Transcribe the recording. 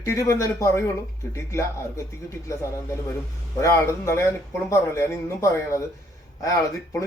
കിട്ടിയിട്ട് ഇപ്പൊ എന്തായാലും പറയുള്ളൂ. കിട്ടിയിട്ടില്ല, ആർക്കും എത്തി കിട്ടിയിട്ടില്ല. സാധനം എന്തായാലും വരും. ഒരാളുടെ ഇന്നലെ ഞാൻ ഇപ്പോഴും പറഞ്ഞില്ല, ഞാൻ ഇന്നും പറയണത് അയാളത് ഇപ്പോഴും.